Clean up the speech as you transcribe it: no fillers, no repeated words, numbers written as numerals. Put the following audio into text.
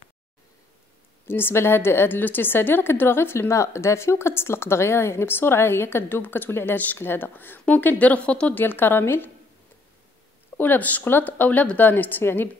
بالنسبة لهاد اللوتيس هادي راه كديروها غير في الماء دافي وكتطلق دغيا، يعني بسرعة هي كتذوب وكتولي على هذا الشكل هذا. ممكن ديروا خطوط ديال الكراميل ولا بالشوكولاط اولا بدانيت، يعني.